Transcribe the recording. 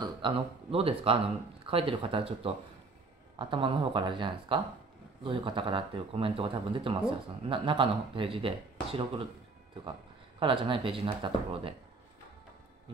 どうですか？書いてる方はちょっと頭の方からあれじゃないですか？どういう方からっていうコメントが多分出てますよ。その中のページで白黒というかカラーじゃないページになったところで。